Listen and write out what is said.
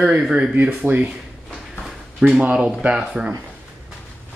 Very, very beautifully remodeled bathroom.